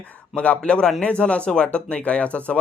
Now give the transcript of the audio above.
मग आपल्यावर अन्याय झाला असं वाटत नाही काय, असा सवाल.